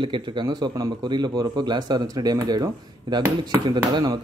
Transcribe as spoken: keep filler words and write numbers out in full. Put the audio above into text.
கேட்டிருக்காங்க. ஸோ அப்போ நம்ம கொரியரில் போகிறப்போ கிளாஸாக இருந்துச்சுன்னா டேமேஜ் ஆகிடும். இது அக்ரிலிக் ஷீட்ன்றதுனால நமக்கு.